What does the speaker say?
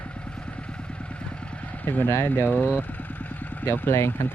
ไม่เป็นไรเดี๋ยวแปลงคัน